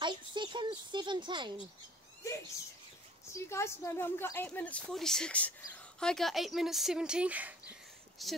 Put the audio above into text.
8 seconds, 17. Yes! So you guys, my mum got 8 minutes 46. I got 8 minutes 17. So.